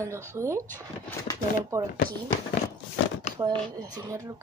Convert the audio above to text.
Switch. Miren por aquí. Les voy a enseñar lo que